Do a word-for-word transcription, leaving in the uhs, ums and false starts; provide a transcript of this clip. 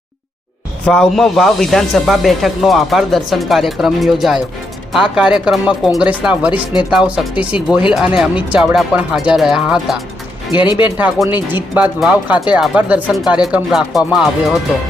વાવમાં વાવ વિધાનસભા બેઠકનો આભાર દર્શન કાર્યક્રમ યોજાયો. આ કાર્યક્રમમાં કોંગ્રેસના વરિષ્ઠ નેતાઓ શક્તિસિંહ ગોહિલ અને અમિત ચાવડા પણ હાજર રહ્યા હતા. ગેનીબેન ઠાકોરની જીત બાદ વાવ ખાતે આભાર દર્શન કાર્યક્રમ રાખવામાં આવ્યો હતો.